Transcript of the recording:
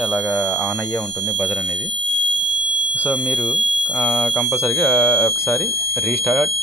అలాగా ఆన్ అయ్యే ఉంటుంది బజర్ అనేది. సో మీరు కంపల్సరీగా ఒకసారి రీస్టార్ట్.